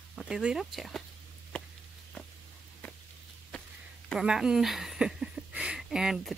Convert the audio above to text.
What they lead up to. Door Mountain and the